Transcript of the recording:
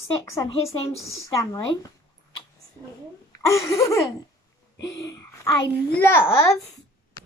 6 and his name's Stanley. I love.